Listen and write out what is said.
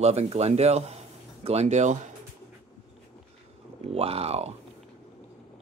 Love in Glendale. Glendale. Wow.